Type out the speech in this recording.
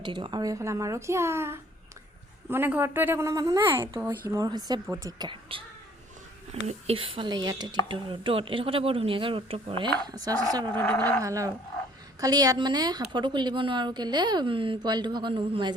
দি দিওঁ। আৰু এইফালে আমাৰ ৰখীয়া, মানে ঘৰততো এতিয়া কোনো মানুহ নাই, তো সি মোৰ হৈছে বডি গাৰ্ড। আৰু এইফালে ইয়াতে দি দিওঁ ৰ'দত। এইডোখৰতে বৰ ধুনীয়াকৈ ৰ'দটো পৰে, আচাৰ চাচাৰ ৰ'দত দিবলৈ ভাল। আৰু খালি ইয়াত মানে সাঁফৰটো খুলি দিব নোৱাৰোঁ, কেলৈ পোৱালিটোৰ ভাগৰ নোম সোমাই যায়।